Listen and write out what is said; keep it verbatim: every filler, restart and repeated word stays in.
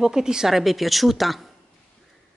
Che ti sarebbe piaciuta.